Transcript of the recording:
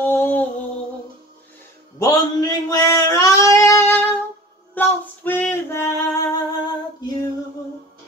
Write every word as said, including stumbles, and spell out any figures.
Wondering where I am, lost without you.